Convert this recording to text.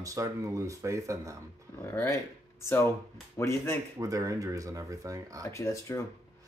I'm starting to lose faith in them. All right. So, what do you think? With their injuries and everything. Actually, that's true.